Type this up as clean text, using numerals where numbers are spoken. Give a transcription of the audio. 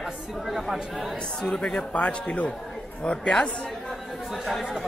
80 रुपये का 5 किलो। 80 रुपये के 5 किलो। और प्याज? 140 का।